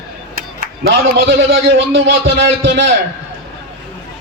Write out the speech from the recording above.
ನಾನು ಮೊದಲದಾಗಿ ಒಂದು ಮಾತನ್ನ ಹೇಳ್ತೇನೆ.